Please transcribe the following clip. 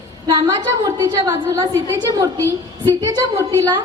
रामाच्या मूर्तीच्या बाजूला सीतेची मूर्ती, सीतेच्या मूर्तीला.